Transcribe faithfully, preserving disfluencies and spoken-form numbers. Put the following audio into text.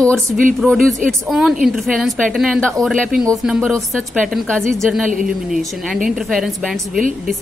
Source will produce its own interference pattern and the overlapping of number of such pattern causes general illumination and interference bands will.